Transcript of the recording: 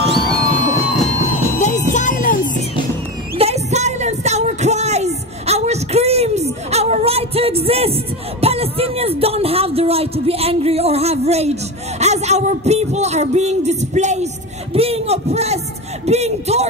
They silenced our cries, our screams, our right to exist. Palestinians don't have the right to be angry or have rage as our people are being displaced, being oppressed, being tortured.